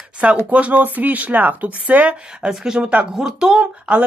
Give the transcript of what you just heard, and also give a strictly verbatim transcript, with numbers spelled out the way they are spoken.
Са- У кожного свій шлях. Тут все, е, скажімо так, гуртом, але.